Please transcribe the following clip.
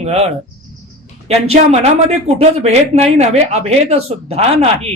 यांच्या मनामध्ये कुठंच भेद नाही, नव्हे अभेद सुद्धा नाही.